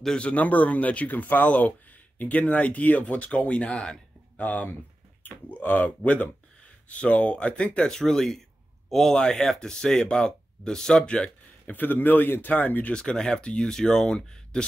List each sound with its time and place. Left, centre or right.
0.2 s speech: left
5.2 s speech: left; by 11.2 s centre
11.6 s speech: left
12.9 s speech: centre